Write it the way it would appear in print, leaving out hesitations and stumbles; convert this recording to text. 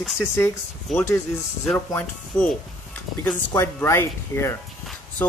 66, voltage is 0.4 because it's quite bright here. So